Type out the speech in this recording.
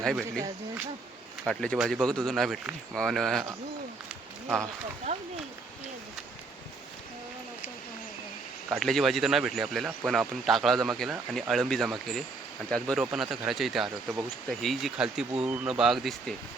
नाही भेटली. काटल्याची भाजी बघत होतो, नाही भेटली. मग हां, काटल्याची भाजी तर नाही भेटली आपल्याला, पण आपण टाकळा जमा केला आणि अळंबी जमा केली. आणि त्याचबरोबर आपण आता घराच्या इथे आलो. तर बघू शकता, ही जी खालती पूर्ण बाग दिसते.